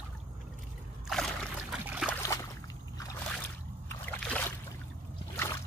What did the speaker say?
(no speech)